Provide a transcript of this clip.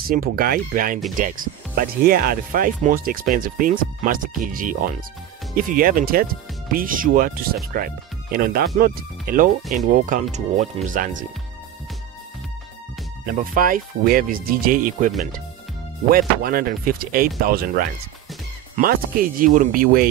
Simple guy behind the decks, but here are the 5 most expensive things Master KG owns. If you haven't yet, be sure to subscribe. And on that note, hello and welcome to Hot Mzanzi. Number 5, we have his DJ equipment, worth 158,000 rands. Master KG wouldn't be where